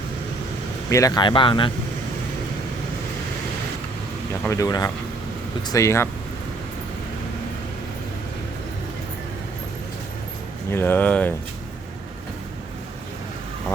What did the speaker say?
มีอะไรขายบ้างนะ เดี๋ยวเข้าไปดูนะครับ บิ๊กซีครับ นี่เลย